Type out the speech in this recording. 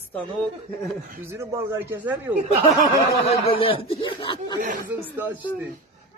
Stanok. O'zini bolgarkasi ham yo'q. Bizim usta ochdi.